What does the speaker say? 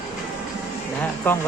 นะฮะกล้อง